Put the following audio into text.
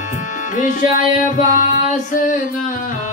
विषय वासना।